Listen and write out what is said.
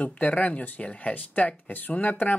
Subterráneos y el hashtag es una trampa.